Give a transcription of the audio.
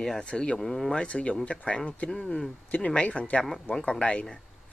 Sử dụng mới sử dụng chắc khoảng 90 mấy phần trăm vẫn còn đầy nè.